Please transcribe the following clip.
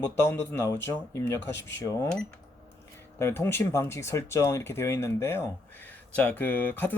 다운로드 나오죠? 입력하십시오. 그 다음에 통신 방식 설정 이렇게 되어 있는데요. 자, 그 카드.